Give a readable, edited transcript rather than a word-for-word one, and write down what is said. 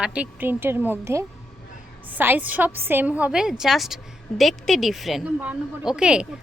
Batik প্রিন্টের মধ্যে size সব সেম হবে, জাস্ট দেখতে ডিফারেন্ট। ওকে।